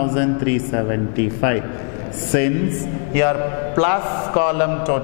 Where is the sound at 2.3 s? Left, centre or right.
Centre.